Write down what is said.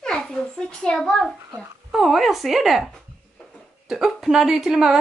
Nej, för då fixar jag bara upp det. Ja, jag ser det. Du öppnade ju till och med.